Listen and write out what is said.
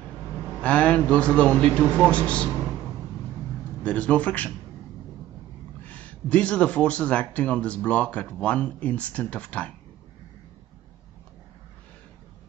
And those are the only two forces. There is no friction. These are the forces acting on this block at one instant of time.